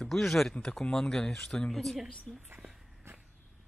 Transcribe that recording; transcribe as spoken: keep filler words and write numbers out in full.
Ты будешь жарить на таком мангале что-нибудь? Конечно.